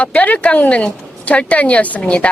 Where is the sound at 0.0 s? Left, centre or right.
Left.